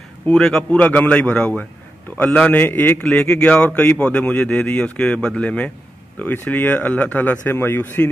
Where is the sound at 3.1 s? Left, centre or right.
Centre.